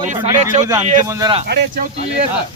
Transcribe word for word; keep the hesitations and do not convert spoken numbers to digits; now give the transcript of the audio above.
साडे चौतीस, साडे चौतीस.